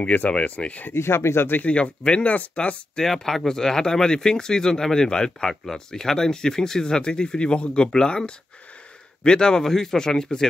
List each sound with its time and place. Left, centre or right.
0.0 s speech: left
0.9 s speech: left
1.6 s speech: centre
3.0 s speech: centre